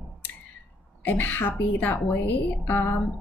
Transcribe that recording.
I'm happy that way.